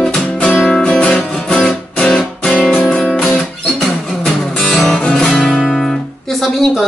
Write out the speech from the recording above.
で、サビに関